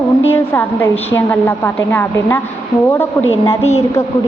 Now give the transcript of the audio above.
உண்டியல் சார்ந்த விஷயங்களில் பார்த்தீங்க அப்படின்னா ஓடக்கூடிய நதி இருக்கக்கூடிய.